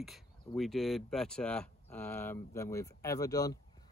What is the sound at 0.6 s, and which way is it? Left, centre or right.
Speech, centre.